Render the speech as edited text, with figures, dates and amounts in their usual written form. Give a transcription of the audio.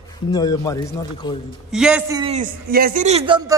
No, Mari, it's not recording. Yes, it is. Yes, it is. Don't.